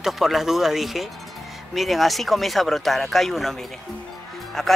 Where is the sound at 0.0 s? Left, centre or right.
Centre.